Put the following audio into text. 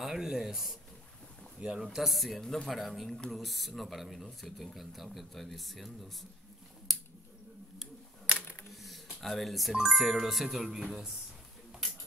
Hables. Ya lo está haciendo para mí incluso. No, para mí no, si yo estoy encantado que estoy diciendo. A ver, el cenicero, no se te olvides.